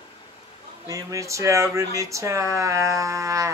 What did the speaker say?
Mimi Cherry.